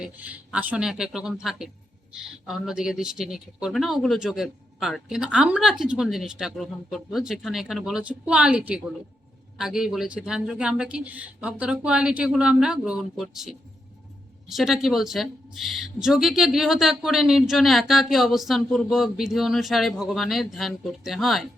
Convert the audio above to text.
আসনে এক এক রকম থাকে, অন্যদিকে দৃষ্টি নিক্ষেপ করবে না, ওগুলো যোগের পার্ট। কিন্তু আমরা কিছু কোন জিনিসটা গ্রহণ করব, যেখানে এখানে বলা হচ্ছে কোয়ালিটিগুলো, আগেই বলেছি ধ্যান যোগে আমরা কি ভক্তরা কোয়ালিটিগুলো আমরা গ্রহণ করছি। সেটা কি বলছে, যোগীকে গৃহত্যাগ করে নির্জনে একাকী অবস্থান পূর্বক বিধি অনুসারে ভগবানের ধ্যান করতে হয়।